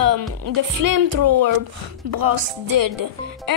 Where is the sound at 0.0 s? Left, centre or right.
Right.